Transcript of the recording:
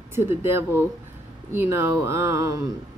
To the devil, you know.